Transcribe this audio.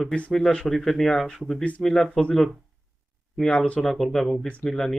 বিসমিল্লাহ শরীফের নিয়ে শুধু বিসমিল্লাহর ফজিলত নিয়ে আলোচনা করবো এবং বিসমিল্লাহ নিয়ে।